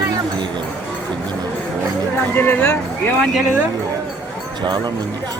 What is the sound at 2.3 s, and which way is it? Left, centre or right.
Speech, left.